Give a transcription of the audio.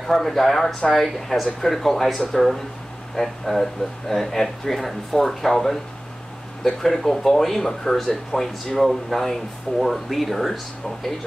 Carbon dioxide has a critical isotherm at 304 Kelvin. The critical volume occurs at 0.094 liters, okay,